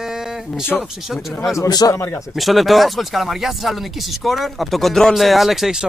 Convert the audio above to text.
Αισιόδοξο, αισιόδοξο το μέλλον. Μισό λεπτό. Μεγάλη σχολή της Καλαμαριάς, Θεσσαλονίκη σκόρερ. Από το κοντρόλ, Άλεξ, έχεις.